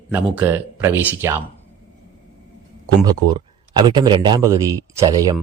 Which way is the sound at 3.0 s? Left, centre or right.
Centre.